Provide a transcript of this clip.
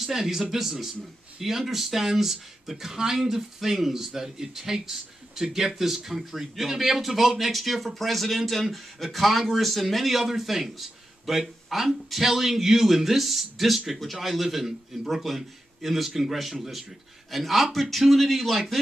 He's a businessman. He understands the kind of things that it takes to get this country going. You're going to be able to vote next year for president and Congress and many other things. But I'm telling you, in this district, which I live in, in Brooklyn, in this congressional district, an opportunity like this.